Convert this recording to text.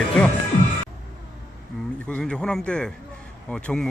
이곳은 이제 호남대 정문.